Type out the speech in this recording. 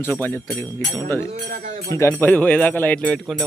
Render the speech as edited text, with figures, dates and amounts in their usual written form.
So పని చెప్తారు, ఇట్లా ఉంటుంది. గణపతి పోయేదాకా లైట్లు పెట్టుకుంటే.